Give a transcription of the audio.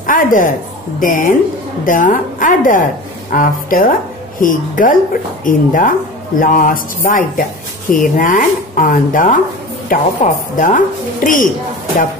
Other, then the other. After he gulped in the last bite, he ran on the top of the tree. The